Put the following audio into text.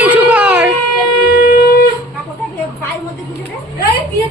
নিচু কর।